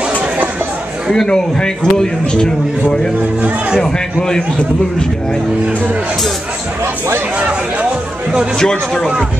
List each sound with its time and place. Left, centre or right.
1.1 s speech: centre
3.8 s speech: centre
8.5 s speech: centre